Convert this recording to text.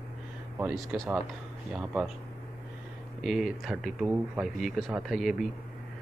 और इसके साथ यहाँ पर A32 5G के साथ है ये भी।